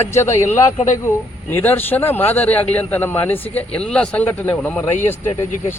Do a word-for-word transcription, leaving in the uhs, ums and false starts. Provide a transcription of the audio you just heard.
ರಾಜ್ಯದ ಎಲ್ಲ ಕಡೆಗೂ ನಿದರ್ಶನ ಮಾದರಿ ಆಗಲಿ ಅಂತ ನಮ್ಮ ಅನಿಸಿಕೆ. ಎಲ್ಲ ಸಂಘಟನೆಗಳು, ನಮ್ಮ ರೈ ಎಸ್ಟೇಟ್ ಎಜುಕೇಶನ್.